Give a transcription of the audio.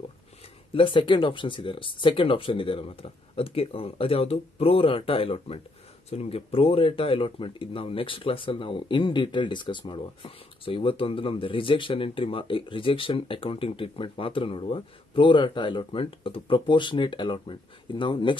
ಇಲ್ಲ second options ಇದೆ, second option ಇದೆ ನಮ್ಮ ಹತ್ರ. ಅದಕ್ಕೆ ಅದ್ಯಾವುದು? Pro rata allotment. So ನಿಮಗೆ ಪ್ರೋ ರೇಟಾ ಅಲಾಟ್ಮೆಂಟ್ ಇದು ನಾವು ನೆಕ್ಸ್ಟ್ ಕ್ಲಾಸಲ್ಲಿ ನಾವು in detail discuss ಮಾಡುವ. ಸೊ ಇವತ್ತೊಂದು ನಮ್ದು rejection entry, rejection accounting treatment ಮಾತ್ರ ನೋಡುವ. ಪ್ರೋ ರಾಟಾ ಅಲಾಟ್ಮೆಂಟ್ ಅದು ಪ್ರಪೋರ್ಷನೇಟ್ ಅಲಾಟ್ಮೆಂಟ್ ಇದು ನಾವು ನೆಕ್ಸ್ಟ್.